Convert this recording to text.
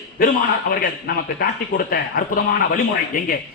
பெருமானார் அவர்கள் நமக்கு காட்டி கொடுத்த அற்புதமான வழிமுறை எங்கே?